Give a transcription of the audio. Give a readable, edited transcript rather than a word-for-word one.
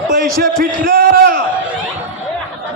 पैसे फिटलं.